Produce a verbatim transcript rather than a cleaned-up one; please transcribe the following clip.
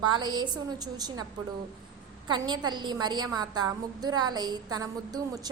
బాలయేసును చూచినప్పుడు కన్యతల్లి మరియమాత ముగ్ధురాలై తన ముద్దు ముచ్చ.